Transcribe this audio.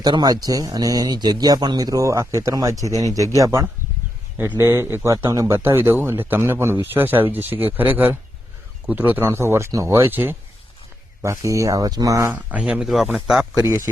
ખેતરમાં જ છે અને એની જગ્યા પણ મિત્રો આ ખેતરમાં જ છે તેની જગ્યા પણ. એટલે એકવાર તમને બતાવી દઉં એટલે તમને પણ વિશ્વાસ આવી જશે કે ખરેખર કૂતરો 300 વર્ષનો હોય છે. બાકી આ વચમાં અહીંયા મિત્રો આપણે તાપ કરીએ છીએ.